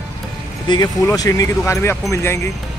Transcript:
देखिए फूल और शीरनी की दुकानें भी आपको मिल जाएंगी।